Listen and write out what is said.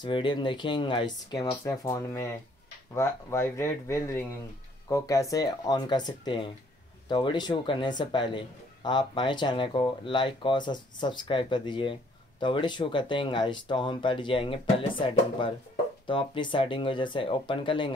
इस वीडियो में देखेंगे गाइस कि हम अपने फ़ोन में vibrate while ringing को कैसे ऑन कर सकते हैं। तो वीडियो शुरू करने से पहले आप हमारे चैनल को लाइक और सब्सक्राइब कर दीजिए। तो वीडियो शुरू करते हैं गाइस। तो हम पहले जाएंगे पहले सेटिंग पर। तो अपनी सेटिंग को जैसे ओपन कर लेंगे।